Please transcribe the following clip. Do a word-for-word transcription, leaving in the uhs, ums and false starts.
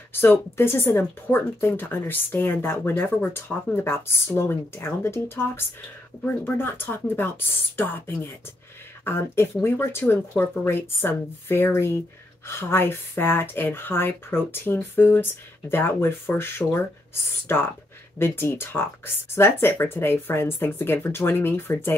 So this is an important thing to understand, that whenever we're talking about slowing down the detox, we're, we're not talking about stopping it. Um, if we were to incorporate some very high fat and high protein foods, that would for sure stop the detox. So that's it for today, friends. Thanks again for joining me for day